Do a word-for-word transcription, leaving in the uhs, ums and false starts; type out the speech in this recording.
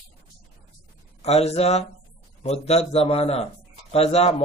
अर्ज़ा मुद्दत ज़माना, क़ज़ा।